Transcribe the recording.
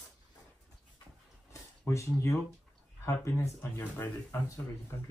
Wishing you happiness on your birthday. I'm sorry, you can.